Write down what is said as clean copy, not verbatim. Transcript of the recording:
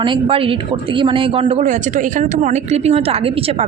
অনেকবার এডিট করতে গিয়ে মানে গন্ডগোল হয়ে যাচ্ছে। তো এখানে তোমরা অনেক ক্লিপিং হয়তো আগে পিছিয়ে পাবে।